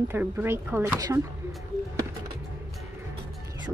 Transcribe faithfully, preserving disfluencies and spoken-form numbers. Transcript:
Winter Break Collection.